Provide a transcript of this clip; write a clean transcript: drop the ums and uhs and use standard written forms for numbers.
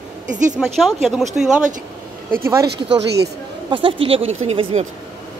Здесь мочалки, я думаю, что и лавочки, эти варежки тоже есть. Поставь телегу, никто не возьмет.